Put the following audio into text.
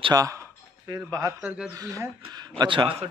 अच्छा। फिर 72 गज की है। अच्छा।